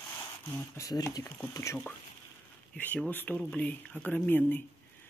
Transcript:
Вот, посмотрите, какой пучок. И всего 100 рублей. Огроменный.